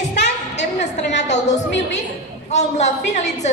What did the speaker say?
Aquest any hem estrenat el 2020 amb la finalització.